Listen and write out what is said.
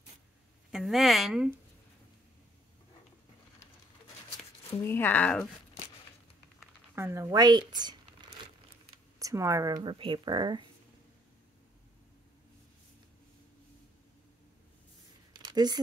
And then we have on the white Tomoe River paper, this